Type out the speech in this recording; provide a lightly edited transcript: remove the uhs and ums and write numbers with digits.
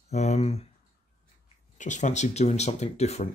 Just fancied doing something different.